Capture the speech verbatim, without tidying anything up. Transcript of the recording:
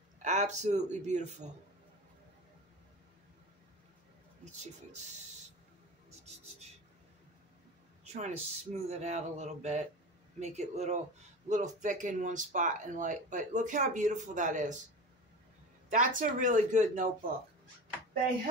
Absolutely beautiful. Let's see if it's trying to smooth it out a little bit, make it little, little thick in one spot and light. But look how beautiful that is. That's a really good notebook. They